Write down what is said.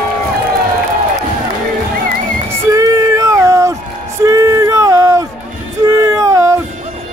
Seagulls! Seagulls! Seagulls!